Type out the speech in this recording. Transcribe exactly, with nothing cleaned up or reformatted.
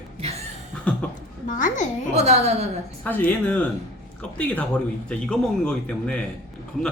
마늘? 어, 나, 나, 나, 나. 사실 얘는 껍데기 다 버리고 진짜 이거 먹는 거기 때문에 겁나.